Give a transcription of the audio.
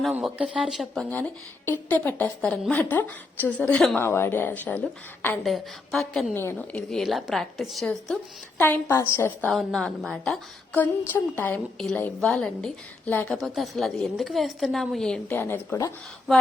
మనం ఒక్కసారి చెప్పంగానే ఇట్టే పట్టేస్తారనమాట. చూసారు కదా మా వాడి వేషాలు. అండ్ పక్కన నేను ఇది ఇలా ప్రాక్టీస్ చేస్తూ టైం పాస్ చేస్తూ ఉన్నా అనమాట. కొంచెం టైం ఇలా ఇవ్వాలండి, లేకపోతే అసలు అది ఎందుకు వేస్తున్నాము ఏంటి అనేది కూడా.